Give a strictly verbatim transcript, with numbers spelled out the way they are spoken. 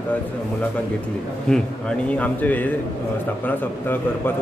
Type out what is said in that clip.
आज मुलाखत घेतली आणि आमचे हे स्थापना सप्ताह करपाचो.